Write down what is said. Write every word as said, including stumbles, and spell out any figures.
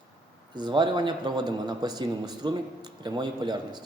Зварювання проводимо на постійному струмі прямої полярності.